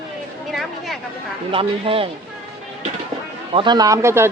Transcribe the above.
มีน้ำมีแห้งครับลูกค้า มีน้ำมีแห้ง อ๋อถ้าน้ำก็จะ